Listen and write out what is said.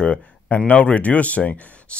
And now reducing.